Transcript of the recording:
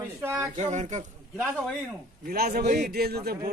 విశ్వాక్షం గిలాస పోయి నువ్వు. గిలాస పోయి.